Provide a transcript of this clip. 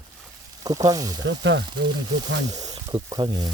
극황입니다. 좋다. 요거는 극황. 극황이.